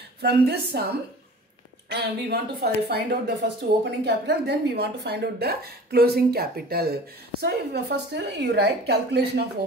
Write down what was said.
From this sum, we want to find out the first opening capital, then we want to find out the closing capital. So if first you write calculation of